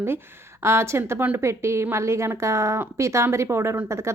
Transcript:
చింతపండు పెట్టి మళ్ళీ గనక పీతాంబరి పౌడర్ ఉంటుంది కదా.